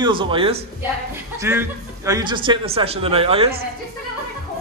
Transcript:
Heels up, are you? Yeah. Are you just taking the session tonight, are you? Yeah, just a little bit.